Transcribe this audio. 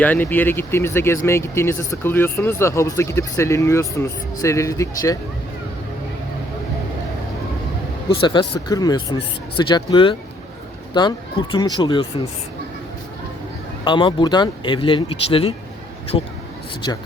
Yani bir yere gittiğimizde, gezmeye gittiğinizde sıkılıyorsunuz da havuza gidip serinliyorsunuz. Serinledikçe bu sefer sıkılmıyorsunuz. Sıcaklıktan kurtulmuş oluyorsunuz. Ama buradan evlerin içleri çok sıcak.